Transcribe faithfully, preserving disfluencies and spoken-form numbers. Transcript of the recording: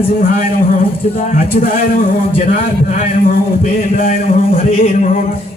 సింహాయ నమః, అచ్యుతాయ నమః, జనార్దనాయ నమః, ఉపేంద్రాయ నమః, హరే నమః.